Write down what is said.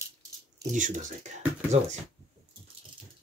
Иди сюда, зайка. Залазь.